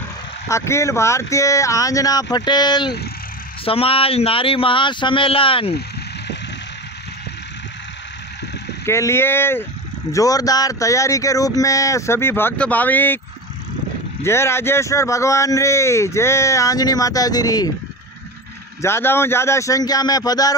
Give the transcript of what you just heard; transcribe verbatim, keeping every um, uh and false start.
अखिल भारतीय आंजना पटेल समाज नारी महासम्मेलन के लिए जोरदार तैयारी के रूप में सभी भक्त भाविक जय राजेश्वर भगवान री, जय आंजनी माता जी री, ज़्यादा हूँ ज़्यादा संख्या में पधारो।